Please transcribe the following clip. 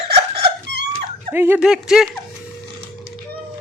এই যে দেখছে।